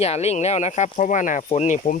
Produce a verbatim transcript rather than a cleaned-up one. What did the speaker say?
อย่าเร่งแล้วนะครับ เพราะว่าหน้าฝนนี่ผม